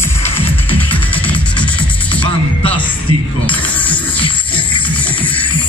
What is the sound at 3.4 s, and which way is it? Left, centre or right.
Music, centre.